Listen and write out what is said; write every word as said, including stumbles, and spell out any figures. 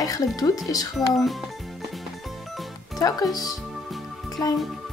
Eigenlijk doet is gewoon telkens een klein.